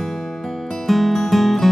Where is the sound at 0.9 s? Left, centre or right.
Centre.